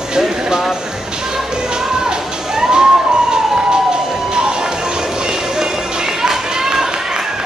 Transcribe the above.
Thanks, Bob.